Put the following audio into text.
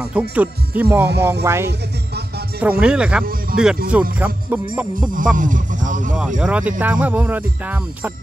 ทุกจุดที่มองไว้ ตรงนี้แหละครับ เดือดสุดครับ บึ้มบั้มบึ้มบั้ม เอาพี่น้อง เดี๋ยวรอติดตามครับผม รอติดตามช็อต